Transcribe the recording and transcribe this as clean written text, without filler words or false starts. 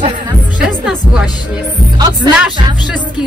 Przez nas właśnie. Od Z naszych wszystkich.